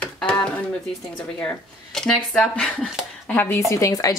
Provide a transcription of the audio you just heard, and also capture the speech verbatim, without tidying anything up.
Um, I'm gonna move these things over here. Next up, I have these two things. I